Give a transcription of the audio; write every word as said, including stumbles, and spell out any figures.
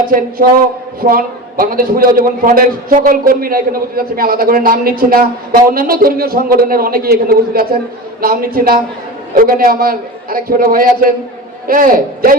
আছেন সহ ফ্রন্ট, বাংলাদেশ পূজা উদযাপন ফ্রন্টের সকল কর্মীরা এখানে উপস্থিত আছেন। আমি আলাদা করে নাম নিচ্ছি না, বা অন্যান্য ধর্মীয় সংগঠনের অনেকেই এখানে উপস্থিত আছেন, নাম নিচ্ছি না। ওখানে আমার আরেক ছোট ভাই আছেন, হ্যাঁ, যাই।